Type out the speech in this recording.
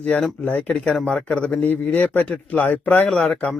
ചെയ്യാനും ലൈക്ക് അടിക്കാനും മറക്കരുത്. പിന്നെ ഈ വീഡിയോയെ പറ്റിയിട്ടുള്ള അഭിപ്രായങ്ങൾ താഴെ കമന്റ്.